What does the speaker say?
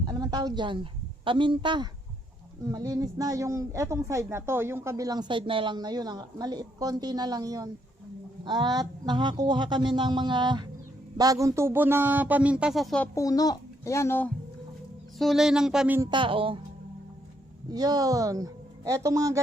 Ano man tawag dyan? Paminta. Malinis na yung etong side na to. Yung kabilang side na lang na yun. Maliit, konti na lang yun. At nakakuha kami ng mga bagong tubo na paminta sa puno. Ayan oh. Sulay ng paminta oh. Yun. Eto mga